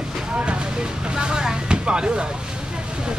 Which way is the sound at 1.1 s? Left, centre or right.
Right.